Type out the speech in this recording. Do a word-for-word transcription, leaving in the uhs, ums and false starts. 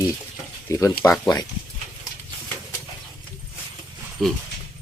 ที่เพิ่นปักไว้ อืม